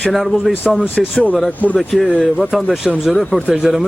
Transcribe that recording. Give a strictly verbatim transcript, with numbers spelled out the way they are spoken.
Şener Bozbey İstanbul'un Sesi olarak buradaki e, vatandaşlarımıza röportajlarımız.